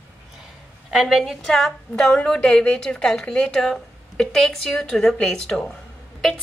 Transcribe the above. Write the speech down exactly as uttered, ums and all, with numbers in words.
And when you tap download derivative calculator, it takes you to the Play Store. It's